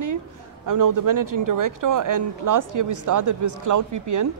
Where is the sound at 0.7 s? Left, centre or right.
Right.